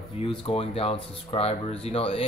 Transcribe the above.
Views going down, subscribers, you know,